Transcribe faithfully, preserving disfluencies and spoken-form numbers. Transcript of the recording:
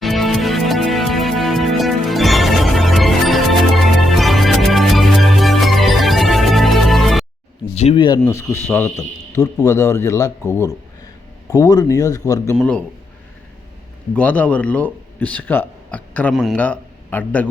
GVR న్యూస్కు స్వాగతం. తూర్పుగోదావరి జిల్లా కొవ్వూరు కొవ్వూరు నియోజకవర్గంలో గోదావరిలో ఇసుక అక్రమంగా అడ్డగో.